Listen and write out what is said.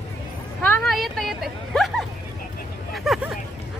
हा हा, येत येत.